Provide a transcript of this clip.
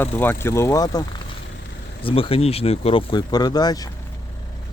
2 кВт з механічною коробкою передач.